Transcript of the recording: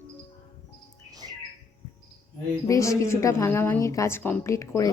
বেশ কিছুটা ভাঙাভাঙির কাজ কমপ্লিট করে।